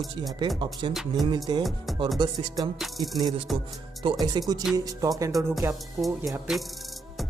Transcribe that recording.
कुछ यहाँ पे ऑप्शन नहीं मिलते हैं और बस सिस्टम इतने ही दोस्तों। तो ऐसे कुछ ये स्टॉक एंड्रॉइड हो के आपको यहाँ पे।